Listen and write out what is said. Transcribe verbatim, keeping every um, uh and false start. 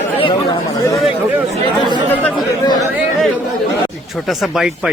एक छोटासा बाईट पाहिजे.